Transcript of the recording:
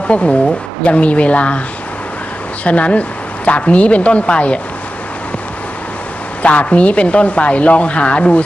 พวกหนูยังมีเวลา ฉะนั้นจากนี้เป็นต้นไป จากนี้เป็นต้นไปลองหาดู